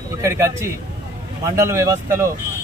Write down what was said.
ఇక్కడికి వచ్చి మండల వ్యవస్థలో.